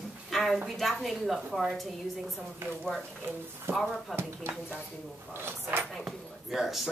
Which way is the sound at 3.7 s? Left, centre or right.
Centre.